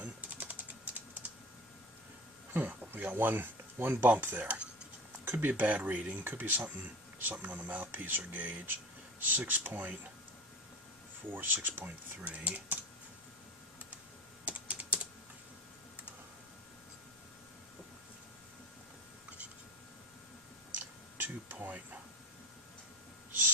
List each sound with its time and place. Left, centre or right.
0.0 s typing: right
2.5 s speech: right
7.3 s speech: right
7.8 s speech: right
11.3 s speech: right
12.2 s speech: right
14.4 s typing: right
21.2 s a sound: right